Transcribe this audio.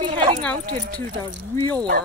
Be heading out into the real world.